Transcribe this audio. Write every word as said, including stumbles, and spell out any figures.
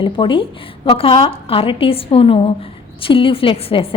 పొడి, ఒక అర tea spoon chilli flakes వేసాను.